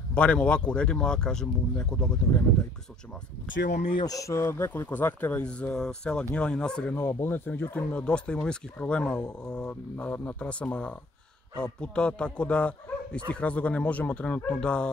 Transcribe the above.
Barem ovako uredimo, a kažem u neko dogledno vreme da i presvučemo asfalt. Znači imamo mi još nekoliko zahteva iz sela Gnjilane, naselje Nova Bolnica, međutim dosta imovinskih problema na trasama puta, tako da iz tih razloga ne možemo trenutno da